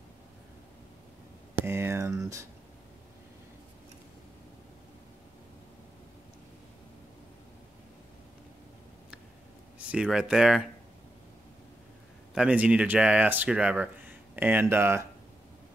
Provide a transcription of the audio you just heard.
And see right there? That means you need a JIS screwdriver. And